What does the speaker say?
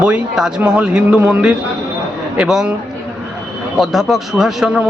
বই তাজমহল হিন্দু মন্দির এবং অধ্যাপক সুভাষচন্দ্র।